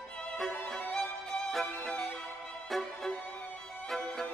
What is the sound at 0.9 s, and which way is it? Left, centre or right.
Music, centre.